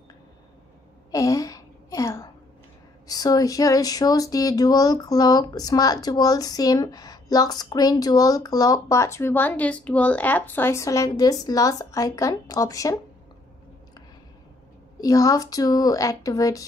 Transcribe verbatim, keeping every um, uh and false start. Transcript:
A L. So here it shows the dual clock, smart dual SIM, lock screen dual clock, but we want this dual app, so I select this last icon option. You have to activate.